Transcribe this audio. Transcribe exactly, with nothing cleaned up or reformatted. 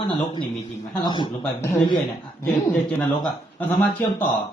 ว่านรกเนี่ยมีจริงไหมถ้าเราขุดลงไปเรื่อยๆเนี่ยเจอเจอเจอนรกอ่ะเราสามารถเชื่อมต่อ